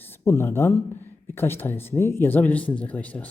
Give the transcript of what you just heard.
Bunlardan birkaç tanesini yazabilirsiniz arkadaşlar.